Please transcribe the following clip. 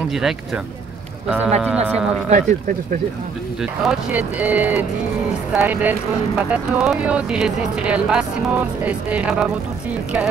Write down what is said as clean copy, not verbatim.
Direct. Questa mattina siamo arrivati. Aspetta, aspetta, aspetta. Oggi è di stare dentro il mattatoio, di resistere al massimo, eravamo tutti.